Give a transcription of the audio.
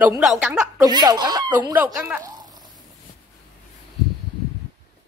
Đụng đầu cắn đó, đụng đầu cắn đó, đụng đầu cắn đó.